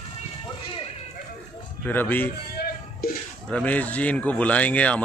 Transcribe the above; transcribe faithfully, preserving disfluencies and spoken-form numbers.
फिर अभी रमेश जी इनको बुलाएंगे।